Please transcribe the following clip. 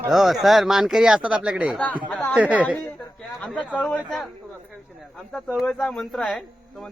हो सर, मानकरी असतात आपल्याकडे. आता आमचा चळवळीचा मंत्र आहे तो.